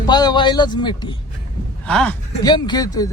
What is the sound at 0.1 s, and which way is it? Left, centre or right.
Speech, centre.